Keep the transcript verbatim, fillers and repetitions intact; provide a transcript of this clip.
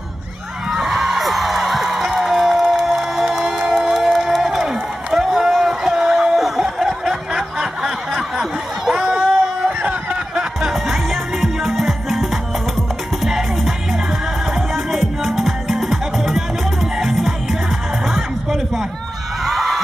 I am in your presence, Lord. I am in your presence. Disqualified.